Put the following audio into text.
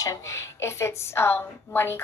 If it's money.